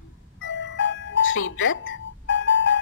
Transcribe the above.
Free breath.